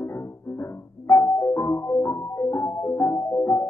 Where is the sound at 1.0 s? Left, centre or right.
Left.